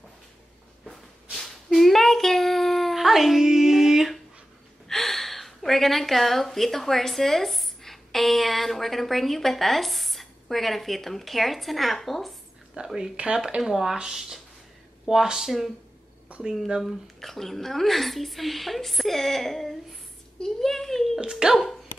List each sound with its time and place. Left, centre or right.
0.8 s female singing: centre
4.8 s a woman's voice: centre
12.7 s a woman's voice: centre
13.7 s a woman's voice: centre
16.3 s a sound: right
16.8 s a child's voice: centre
21.2 s speech: centre